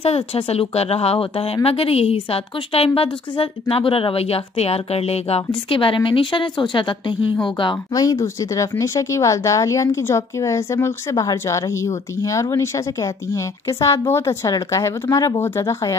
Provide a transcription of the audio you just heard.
साथ अच्छा सलूक कर रहा होता है, मगर यही साथ कुछ टाइम बाद उसके साथ इतना बुरा रवैया अख्तियार कर लेगा जिसके बारे में निशा ने सोचा तक नहीं होगा। वहीं दूसरी तरफ निशा की वालदा आलियान की जॉब की वजह से मुल्क से बाहर जा रही होती हैं और वो निशा से कहती हैं कि साथ बहुत अच्छा लड़का है, वो तुम्हारा बहुत ज्यादा ख्याल।